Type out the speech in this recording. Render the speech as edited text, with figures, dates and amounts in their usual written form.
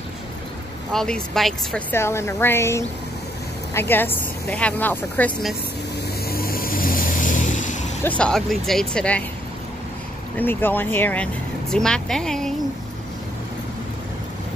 All these bikes for sale in the rain. I guess they have them out for Christmas. Just an ugly day today. Let me go in here and do my thing.